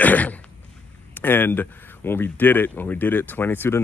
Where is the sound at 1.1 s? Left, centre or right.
Left.